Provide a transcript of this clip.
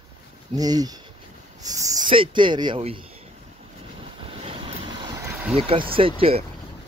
Ni 7 heures yawu yi. Yeka 7 heures.